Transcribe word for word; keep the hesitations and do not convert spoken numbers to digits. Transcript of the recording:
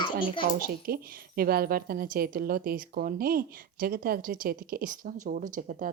అని కౌశికి రివాల్వర్ తన చేతుల్లో తీసుకొని జగద్ధాత్రి చేతికి ఇస్తూ, చూడు జగద్ధాత్రి.